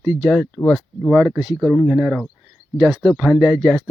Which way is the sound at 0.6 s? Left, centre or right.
Centre.